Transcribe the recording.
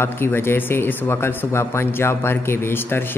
की वजह से इस वक्त सूबा पंजाब भर के बेशतर।